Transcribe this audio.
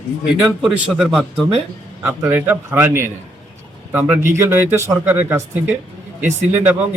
Union পরিষদের মাধ্যমে আপনারা এটা ভাড়া নিয়ে নেন। তো আমরা লিগেল ওয়েতে সরকারের কাছ থেকে এসিলেন এবং